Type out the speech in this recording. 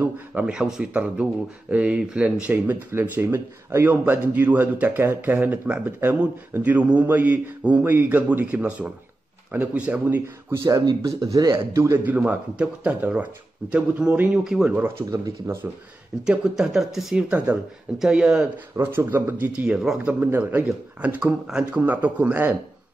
راهم يحوسوا يطردوا، فلان مشى يمد، فلان مشى يمد. ايوم بعد نديروا هادو تاع كهنة معبد امون، نديروهم هما يقلبوا l'équipe nationale. أنا كي يساعدني ذراع الدولة دير لهم هاك. انت كنت تهدر، رحت انت قلت مورينيو كي والو، روح تشوف ضرب l'équipe nationale. انت كنت تهدر التسيير وتهدر انت يا روح تشوف ضرب DTN، روح قضب منا غير عندكم نعطوكم عام.